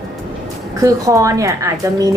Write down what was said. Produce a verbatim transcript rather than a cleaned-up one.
คือคอเนี่ยอาจจะมี